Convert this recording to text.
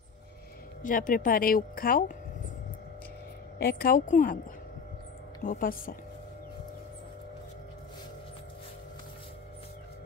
Já preparei o cal. É cal com água. Vou passar.